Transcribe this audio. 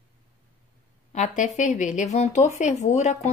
Até ferver. Levantou fervura,